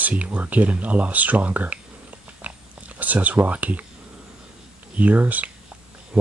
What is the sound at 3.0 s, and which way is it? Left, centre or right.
Speech, right.